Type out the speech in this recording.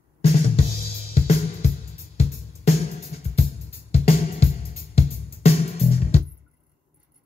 (no speech)